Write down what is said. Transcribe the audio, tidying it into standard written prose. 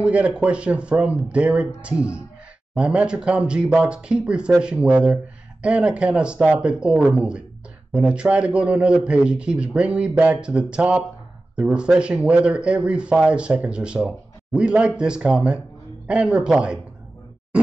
We got a question from Derek T. My Matricom G-Box keep refreshing weather and I cannot stop it or remove it. When I try to go to another page, it keeps bringing me back to the top, the refreshing weather every 5 seconds or so. We liked this comment and replied.